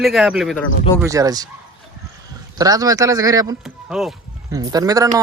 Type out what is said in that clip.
काय आपले मित्रांनो लोक विचारायचे. तर आज चालायचं घरी आपण. हो. तर मित्रांनो.